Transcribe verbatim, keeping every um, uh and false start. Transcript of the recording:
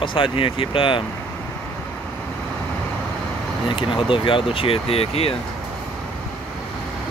Passadinha aqui pra vir aqui na rodoviária do Tietê aqui, né?